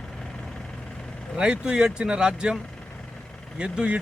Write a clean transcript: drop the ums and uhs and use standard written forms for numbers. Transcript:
రైతు ఏడ్చిన రాజ్యం, ఎద్దు.